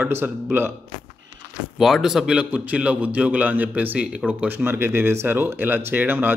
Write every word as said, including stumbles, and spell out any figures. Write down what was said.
Ward సభ్యుల ward సభ్యుల కుర్చీల్లో ఉద్యోగుల అని చెప్పేసి ఇక్కడ క్వశ్చన్ మార్క్ అయితే వేశారు. ఇలా చేయడం.